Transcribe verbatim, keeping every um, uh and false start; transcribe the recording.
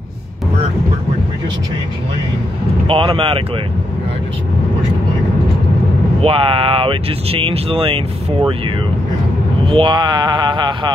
We're, we're, we just changed lane. Automatically. Yeah, I just pushed the blinker. Wow, it just changed the lane for you. Yeah. Wow.